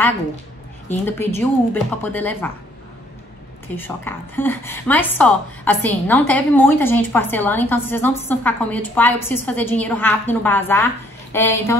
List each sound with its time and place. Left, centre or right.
0.8 s a woman's voice: centre
3.6 s a woman's voice: centre